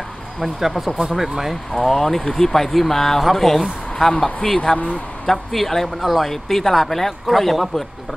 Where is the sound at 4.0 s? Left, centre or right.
Centre.